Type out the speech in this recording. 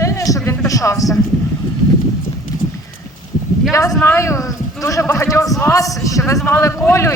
Щоб він пишався. Я знаю дуже багатьох з вас, що ви знали Колю.